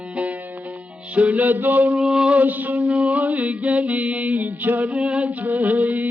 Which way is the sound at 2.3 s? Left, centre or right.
Right.